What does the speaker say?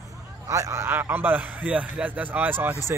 I'm about to, yeah, that's all I can say.